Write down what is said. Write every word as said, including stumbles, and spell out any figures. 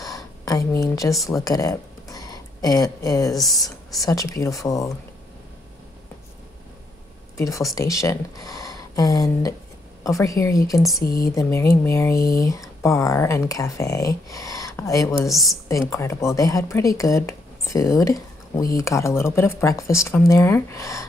I mean, just look at it. It is such a beautiful, beautiful station. And over here you can see the Mary Mary Bar and Cafe. It was incredible. They had pretty good food. We got a little bit of breakfast from there.